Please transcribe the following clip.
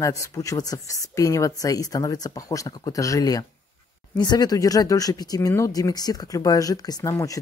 Вспучиваться, вспениваться и становится похож на какое-то желе. Не советую держать дольше 5 минут. Димексид, как любая жидкость, намочит.